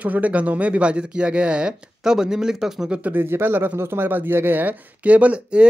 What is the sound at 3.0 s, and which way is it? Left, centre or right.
Speech, right.